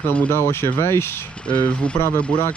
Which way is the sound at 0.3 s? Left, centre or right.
Left.